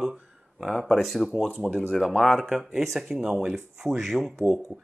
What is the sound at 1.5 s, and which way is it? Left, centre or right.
Speech, right.